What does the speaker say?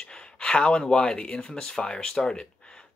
How and why the infamous fire started.